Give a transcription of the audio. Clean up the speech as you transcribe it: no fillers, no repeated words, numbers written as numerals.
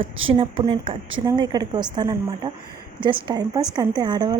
వచ్చినప్పుడు నేను ఖచ్చితంగా ఇక్కడికి వస్తానన్నమాట. జస్ట్ టైంపాస్కి అంతే. ఆడవాళ్ళు.